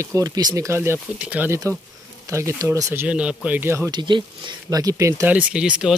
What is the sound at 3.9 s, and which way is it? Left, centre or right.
Speech, right.